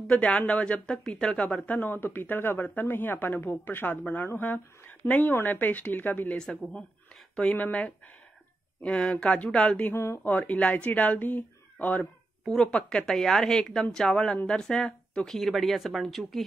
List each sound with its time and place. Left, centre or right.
0.1 s speech: centre
1.7 s speech: left
6.3 s speech: centre
7.5 s speech: left
9.9 s speech: left
10.2 s speech: left
12.0 s speech: centre